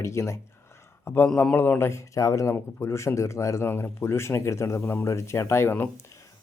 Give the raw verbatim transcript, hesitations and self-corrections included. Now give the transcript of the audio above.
അടിക്കുന്നത്. അപ്പം നമ്മളതുകൊണ്ട് രാവിലെ നമുക്ക് പൊല്യൂഷൻ തീർന്നായിരുന്നു. അങ്ങനെ പൊല്യൂഷനൊക്കെ എടുത്തുകൊണ്ട് നമ്മുടെ ഒരു ചേട്ടായി വന്നു.